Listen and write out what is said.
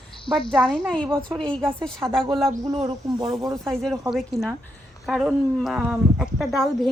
But জানি না এই বছর এই গাছের সাদা গোলাপগুলো ওরকম বড় বড় সাইজের হবে কি না, কারণ একটা ডাল।